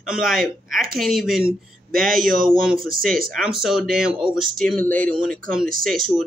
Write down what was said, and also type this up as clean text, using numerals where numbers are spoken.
I'm like, I can't even value a woman for sex. I'm so damn overstimulated when it comes to sexual.